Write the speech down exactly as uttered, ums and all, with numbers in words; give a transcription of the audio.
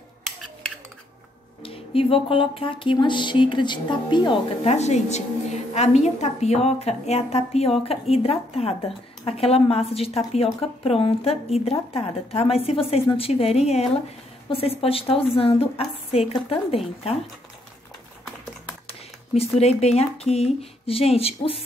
E vou colocar aqui uma xícara de tapioca, tá, gente? A minha tapioca é a tapioca hidratada, aquela massa de tapioca pronta, hidratada, tá? Mas se vocês não tiverem ela, vocês podem estar usando a seca também, tá? Misturei bem aqui. Gente, o